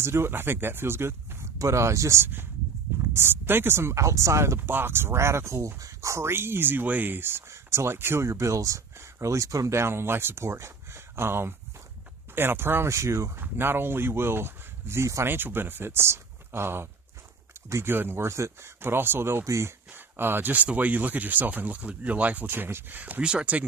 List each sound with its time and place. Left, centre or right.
0.0 s speech: right
4.6 s speech: right
13.4 s speech: right
15.2 s speech: right
19.4 s speech: right
19.9 s speech: right